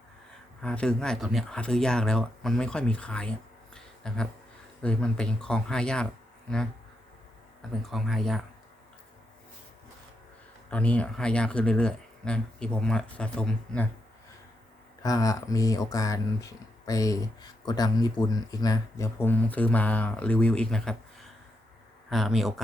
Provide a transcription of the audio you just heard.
หาซื้อง่ายตอนเนี้ยหาซื้อยากแล้วมันไม่ค่อยมีขาย นะครับ เลยมันเป็นของหายากนะ มันเป็นของหายาก ตอนนี้หายากขึ้นเรื่อยๆนะที่ผมมาสะสมนะ ถ้ามีโอกาสไปโกดังญี่ปุ่นอีกนะ เดี๋ยวผมซื้อมารีวิวอีกนะครับ ถ้ามีโอกาส